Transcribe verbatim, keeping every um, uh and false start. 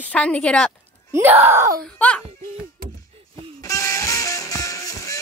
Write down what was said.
It's time to get up. No! Ah!